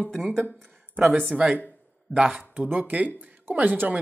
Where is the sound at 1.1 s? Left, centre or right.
Right.